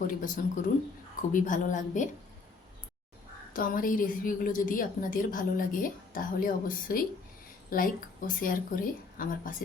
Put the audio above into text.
পরিবেশন করুন, খুবই ভালো লাগবে। তো আমার এই রেসিপিগুলো যদি আপনাদের ভালো লাগে তাহলে অবশ্যই লাইক ও শেয়ার করে আমার পাশে।